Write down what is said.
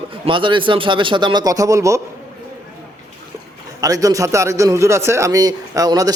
মাজারুল ইসলাম সাহেবের সাথে আমরা কথা বলবো। আরেকজন সাথে আরেকজন হুজুর আছে, আমি ওনাদের।